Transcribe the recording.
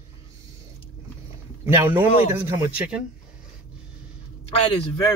Now, normally it doesn't come with chicken. That is very